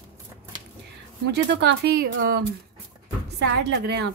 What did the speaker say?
मुझे तो काफ़ी सैड लग रहे हैं।